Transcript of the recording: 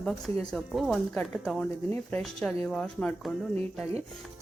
ಸಬ್ಬಸಿಗೆ ಸೊಪ್ಪು ಒಂದು ಕಟ್ಟು ತೊಗೊಂಡಿದ್ದೀನಿ. ಫ್ರೆಶ್ ಆಗಿ ವಾಶ್ ಮಾಡಿಕೊಂಡು ನೀಟಾಗಿ.